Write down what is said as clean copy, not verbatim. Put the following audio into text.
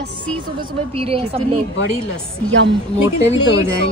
लस्सी सुबह सुबह पी रहे हैं सब लोग। बड़ी लस्सी। यम। मोटे भी तो हो जाएंगे।